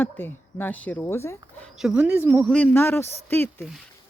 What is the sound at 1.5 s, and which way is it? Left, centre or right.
Speech, centre.